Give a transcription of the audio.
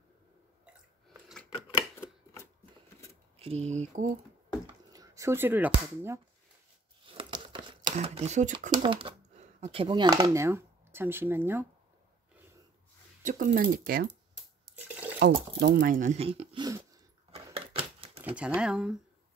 그리고 소주를 넣거든요. 아, 근데 소주 큰 거 개봉이 안 됐네요. 잠시만요. 조금만 넣을게요. 어우, 너무 많이 넣었네. 괜찮아요.